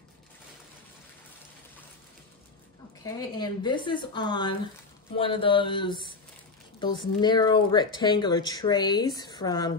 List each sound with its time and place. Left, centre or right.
3.0 s speech: centre